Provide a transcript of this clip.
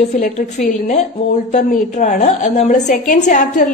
Of electric ഫീൽഡിന് volt per metre ആണ്. അത് നമ്മൾ സെക്കൻഡ് ചാപ്റ്ററിൽ.